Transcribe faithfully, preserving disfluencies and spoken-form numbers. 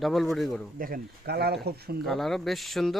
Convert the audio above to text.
Double body গরু। দেখেন, colour খুব সুন্দর। কালারও বেশ সুন্দর।